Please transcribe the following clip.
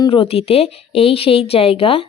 রতিতে এই সেই জায়গা।